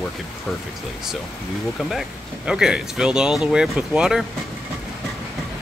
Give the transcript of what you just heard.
Working perfectly. So we will come back. Okay, it's filled all the way up with water.